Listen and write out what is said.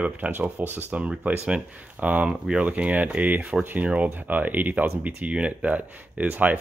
A potential full system replacement. We are looking at a 14-year-old 80,000 BTU unit that is high.